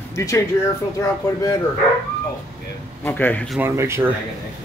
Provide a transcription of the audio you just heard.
Do you change your air filter out quite a bit, or? Oh, yeah. Okay, I just want to make sure.